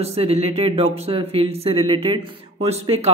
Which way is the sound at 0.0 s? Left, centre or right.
Right.